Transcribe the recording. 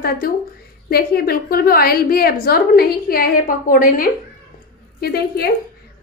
बताती हूँ। देखिए बिल्कुल भी ऑयल भी एब्जॉर्ब नहीं किया है पकोड़े ने। ये देखिए।